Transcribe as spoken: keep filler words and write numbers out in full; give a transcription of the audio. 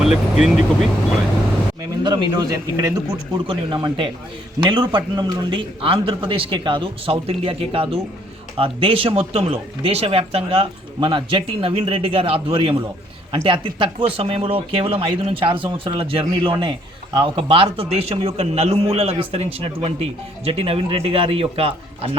मतलब ग्रीनरी को भी बढ़ाएं। మేమందరం ఈరోజు ఇక్కడ ఎందుకు కూర్చు కూడుకొని ఉన్నామంటే, నెల్లూరు పట్టణం నుండి ఆంధ్రప్రదేశ్కే కాదు, సౌత్ ఇండియాకే కాదు, ఆ దేశం మొత్తంలో, దేశవ్యాప్తంగా మన జట్టి నవీన్ రెడ్డి గారి ఆధ్వర్యంలో, అంటే అతి తక్కువ సమయంలో కేవలం ఐదు నుంచి ఆరు సంవత్సరాల జర్నీలోనే ఆ, ఒక భారతదేశం యొక్క నలుమూలల విస్తరించినటువంటి జట్టి నవీన్ రెడ్డి గారి యొక్క.